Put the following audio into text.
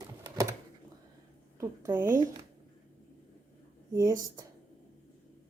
Tutaj jest.